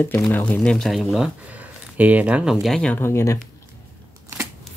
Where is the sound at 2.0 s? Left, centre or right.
Centre.